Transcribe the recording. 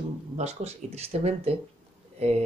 Más coses. Y tristemente,